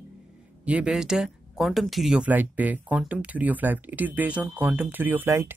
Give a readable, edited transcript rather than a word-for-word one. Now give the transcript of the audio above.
ये based है quantum theory of light पे। Quantum theory of light, it is based on quantum theory of light.